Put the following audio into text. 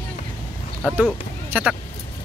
Satu, cetak.